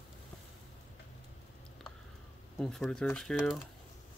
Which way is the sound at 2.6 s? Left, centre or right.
Centre.